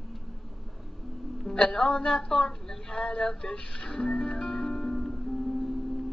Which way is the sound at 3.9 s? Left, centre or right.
Centre.